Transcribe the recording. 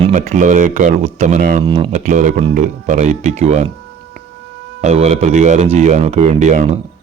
മറ്റുള്ളവരെക്കാൾ ഉത്തമനാണെന്ന് മറ്റുള്ളവരെ കൊണ്ട് പറയിപ്പിക്കുവാൻ, അതുപോലെ പ്രതികാരം ചെയ്യാനൊക്കെ വേണ്ടിയാണ്.